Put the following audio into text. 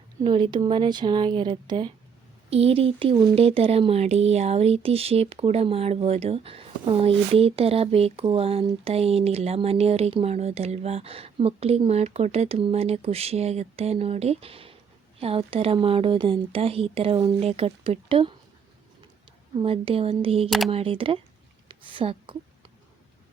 ನೋಡಿ, ತುಂಬಾ ಚೆನ್ನಾಗಿರುತ್ತೆ. ಈ ರೀತಿ ಉಂಡೆ ಥರ ಮಾಡಿ ಯಾವ ರೀತಿ ಶೇಪ್ ಕೂಡ ಮಾಡ್ಬೋದು. ಇದೇ ಥರ ಬೇಕು ಅಂತ ಏನಿಲ್ಲ, ಮನೆಯವ್ರಿಗೆ ಮಾಡೋದಲ್ವ, ಮಕ್ಳಿಗೆ ಮಾಡಿಕೊಟ್ರೆ ತುಂಬಾ ಖುಷಿಯಾಗುತ್ತೆ. ನೋಡಿ ಯಾವ ಥರ ಮಾಡೋದಂತ. ಈ ಥರ ಉಂಡೆ ಕಟ್ಬಿಟ್ಟು ಮಧ್ಯೆ ಒಂದು ಹೀಗೆ ಮಾಡಿದರೆ ಸಾಕು.